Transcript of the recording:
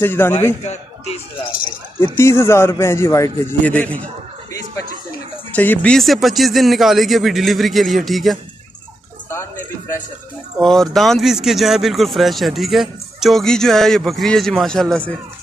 जी दानी भाई 30,000 ये 30,000 रुपये हैं जी वाइट के जी। ये देखें 20-25 दिन निकाल। अच्छा, ये 20 से 25 दिन निकालेगी अभी डिलीवरी के लिए, ठीक है। दांत में भी फ्रेश है और दांत भी इसके जो है बिल्कुल फ्रेश है, ठीक है। चौगी जो है ये बकरी है जी माशाल्लाह से।